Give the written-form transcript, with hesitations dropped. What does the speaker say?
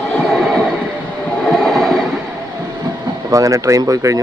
അപ്പോൾ അങ്ങനെ ട്രെയിൻ പോയി കഴിഞ്ഞു.